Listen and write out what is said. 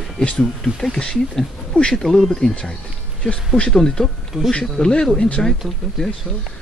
Is to take a seed and push it a little bit inside. Just push it on the top, push it a little inside. Yes.